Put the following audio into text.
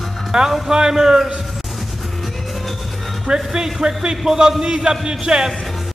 Mountain climbers. Quick feet, quick feet. Pull those knees up to your chest.